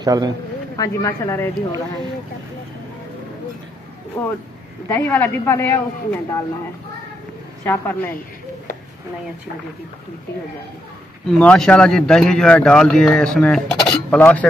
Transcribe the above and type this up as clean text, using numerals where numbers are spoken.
ख्याल में। हाँ जी, माशाल्लाह रेडी हो रहा है। वो दही वाला डिब्बा ले आओ, उसमें डालना है, शापर में नहीं अच्छी लगेगी, मिट्टी हो जाएगी। माशाल्लाह जी दही जो है डाल दिए इसमें, प्लास्टिक।